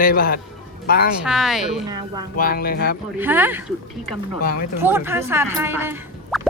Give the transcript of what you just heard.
ในบาทปัง ใช่ กรุณาวาง วางเลยครับ บริเวณจุดที่กำหนด วางไว้ตรง พูดภาษาไทยเลย